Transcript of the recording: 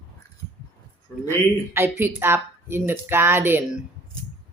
For me, I pick up in the garden.